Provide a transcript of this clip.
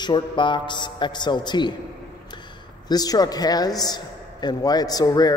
Shortbox XLT. This truck has, and why it's so rare,